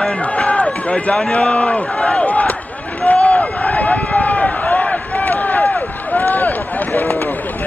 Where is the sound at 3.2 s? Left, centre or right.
Left.